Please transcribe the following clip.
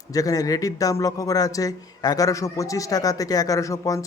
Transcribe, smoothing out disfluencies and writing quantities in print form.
যেখানে রেডির দাম লক্ষ্য করা আছে 1125 টাকা থেকে 1150।